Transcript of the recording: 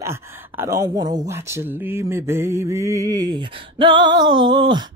I don't want to watch you leave me, baby. No.